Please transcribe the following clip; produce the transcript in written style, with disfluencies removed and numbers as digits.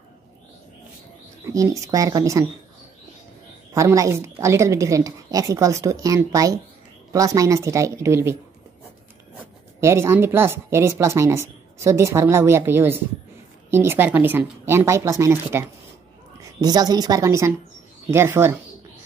In square condition, formula is a little bit different. X equals to n pi plus minus theta it will be. Here is only plus, here is plus minus. So this formula we have to use in square condition, n pi plus minus theta. This is also in square condition. Therefore,